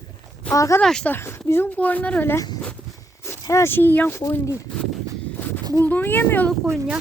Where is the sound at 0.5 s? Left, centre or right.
Left.